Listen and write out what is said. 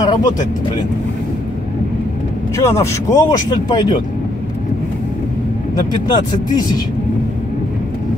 Работать-то, блин? Что, она в школу, что ли, пойдет? На 15 тысяч?